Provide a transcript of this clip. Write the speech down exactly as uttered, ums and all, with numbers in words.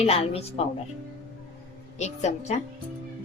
लाल मिर्च पावडर एक चमचा.